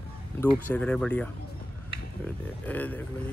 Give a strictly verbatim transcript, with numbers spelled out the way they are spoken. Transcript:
धूप सेक रहे बढ़िया। ये देख लो।